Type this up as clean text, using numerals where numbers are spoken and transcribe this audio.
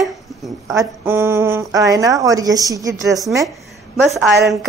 आयना और यशी की ड्रेस में बस आयरन।